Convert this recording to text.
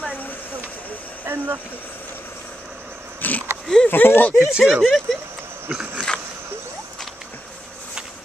And look. Look, it's you.